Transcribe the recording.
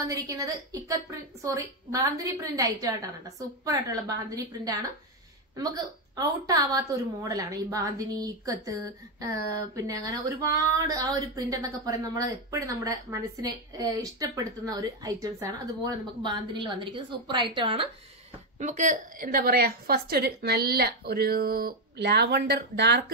വന്നിരിക്കുന്നത് ikat print, sorry, bandhani print item ആയിട്ടാണ് കേട്ടോ. സൂപ്പർ ആയിട്ടുള്ള ബാന്തിനി പ്രിന്റ് ആണ്. നമുക്ക് ഔട്ട് ആവാത്ത ഒരു മോഡലാണ് ഈ ബാന്തിനി, ഇക്കത്ത്, പിന്നെ അങ്ങനെ ഒരുപാട് ആ ഒരു പ്രിന്റ് എന്നൊക്കെ പറയുന്നത് നമ്മൾ എപ്പോഴും നമ്മുടെ മനസ്സിനെ ഇഷ്ടപ്പെടുത്തുന്ന ഒരു ഐറ്റംസ് ആണ്. അതുപോലെ നമുക്ക് ബാന്തിനിയിൽ വന്നിരിക്കുന്നത് സൂപ്പർ ഐറ്റം ആണ്. നമുക്ക് എന്താ പറയാ, ഫസ്റ്റ് ഒരു നല്ല ഒരു ലാവണ്ടർ ഡാർക്ക്.